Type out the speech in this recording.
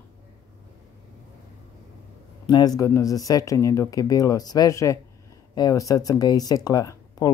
Nezgodno za sečenje dok je bilo sveže. Evo sad sam ga isekla.